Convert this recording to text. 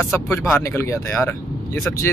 सब कुछ बाहर निकल गया था यार। ये सब चीज़ें।